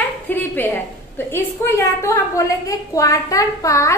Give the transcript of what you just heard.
3 पे है। तो इसको या तो हम बोलेंगे क्वार्टर पास।